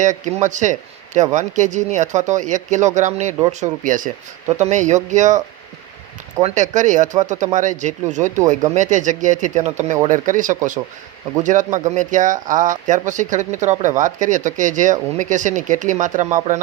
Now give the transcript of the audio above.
કિંમત છે તે 1 કેજીની અથવા તો 1 કિલોગ્રામની 150 રૂપિયા છે. તો તમે યોગ્ય કોન્ટેક કરી અથવા તો તમારે જેટલું જોઈતું હોય ગમે તે જગ્યાએથી તેનો તમે ઓર્ડર કરી શકો છો, ગુજરાતમાં ગમે ત્યાં આ. ત્યાર પછી ખેડૂત મિત્રો, આપણે વાત કરીએ તો કે જે હુમિક એસિડની કેટલી માત્રામાં આપણે.